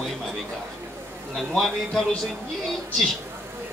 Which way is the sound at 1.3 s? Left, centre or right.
Centre.